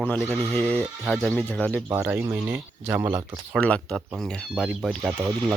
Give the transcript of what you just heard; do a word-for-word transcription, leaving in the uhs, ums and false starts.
आले का नाही, हे ह्या जामी झाडाले बाराही महिने जामा लागतात, फळ लागतात. पाहून घ्या, बारीक बारीक आता अजून.